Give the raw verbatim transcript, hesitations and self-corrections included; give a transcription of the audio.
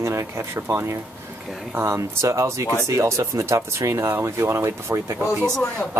I'm gonna capture a pawn here. Okay. Um, so as you can see also from the top of the screen, uh, if you want to wait before you pick up a piece,